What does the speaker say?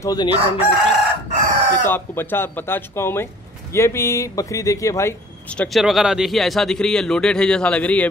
1800 rupees. ये तो आपको बता चुका हूँ मैं। ये भी बकरी देखिए भाई, स्ट्रक्चर वगैरह देखिए, ऐसा दिख रही है, लोडेड है जैसा लग रही है।